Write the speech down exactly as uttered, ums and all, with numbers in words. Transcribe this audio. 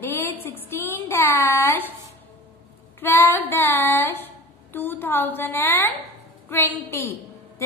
Date sixteen dash twelve dash two thousand twenty.